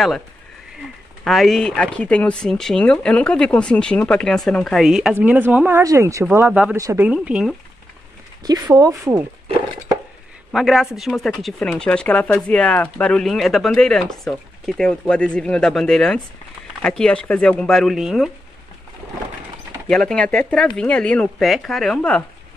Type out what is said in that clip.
Ela. Aí, aqui tem o cintinho. Eu nunca vi com cintinho pra criança não cair. As meninas vão amar, gente. Eu vou lavar, vou deixar bem limpinho. Que fofo! Uma graça, deixa eu mostrar aqui de frente. Eu acho que ela fazia barulhinho. É da Bandeirantes, ó. Aqui tem o adesivinho da Bandeirantes. Aqui acho que fazia algum barulhinho. E ela tem até travinha ali no pé, caramba!